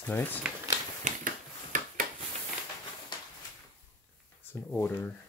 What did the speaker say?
Nice. It's an older